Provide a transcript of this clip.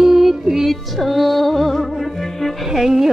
뒤쳐.